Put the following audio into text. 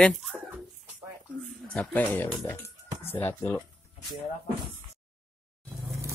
Capek ya udah, istirahat dulu.